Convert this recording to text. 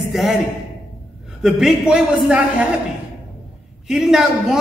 Daddy. The big boy was not happy. He did not want